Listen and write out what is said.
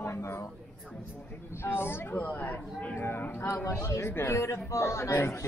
One though. Oh, good. Yeah. Oh, well, she's beautiful, and I'm Thank you.